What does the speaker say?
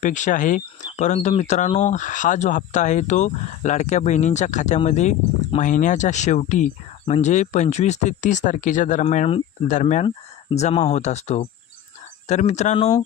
अपेक्षा आहे. परंतु मित्रांनो, हा जो हप्ता आहे तो लाडक्या बहिणींच्या खात्यामध्ये महिन्याच्या शेवटी म्हणजे 25 ते 30 तारखेच्या दरम्यान जमा होत असतो. तर मित्रांनो.